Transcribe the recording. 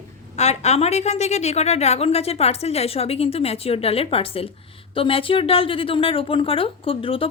আর আমার এখান থেকে যে কটা ড্রাগন গাছের পার্সেল যায় সবই কিন্তু ম্যাচিওর ডালের পার্সেল। তো ম্যাচিওর ডাল যদি তোমরা রোপণ করো খুব দ্রুত।